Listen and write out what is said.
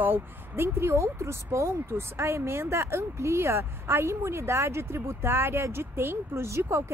Dentre outros pontos, a emenda amplia a imunidade tributária de templos de qualquer